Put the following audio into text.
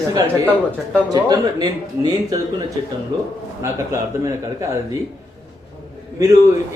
చట్టంలో నేను చదువుకున్న చట్టంలో నాకు అట్లా అర్థమైన కాడికి అది మీరు.